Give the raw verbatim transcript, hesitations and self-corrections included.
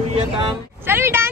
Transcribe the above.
Shall we dance?